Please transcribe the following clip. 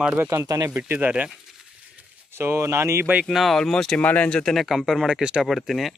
ಮಾಡಬೇಕಂತಾನೆ ಬಿಟ್ಟಿದ್ದಾರೆ. ಸೊ ನಾನು ಈ ಬೈಕ್ನ ಆಲ್ಮೋಸ್ಟ್ ಹಿಮಾಲಯನ್ ಜೊತೆನೇ ಕಂಪೇರ್ ಮಾಡೋಕ್ಕೆ ಇಷ್ಟಪಡ್ತೀನಿ.